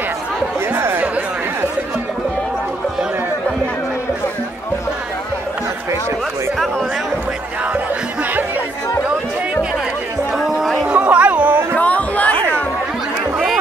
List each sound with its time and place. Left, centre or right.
0.7 s chatter: right
7.6 s music: right
10.3 s music: centre
10.9 s music: right
11.7 s music: left